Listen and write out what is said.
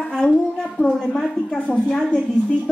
A una problemática social del distrito.